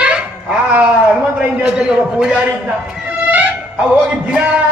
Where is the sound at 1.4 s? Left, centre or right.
Centre.